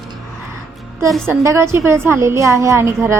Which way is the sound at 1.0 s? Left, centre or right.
Centre.